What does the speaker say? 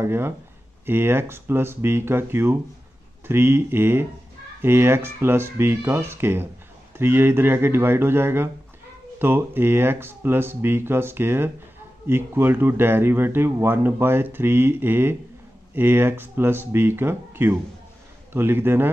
गया ax plus B का cube 3a ax plus b का स्क्वायर, 3a इधर आके डिवाइड हो जाएगा, तो ax plus B का square equal to derivative 1/3a ax plus b का क्यूब। तो लिख देना।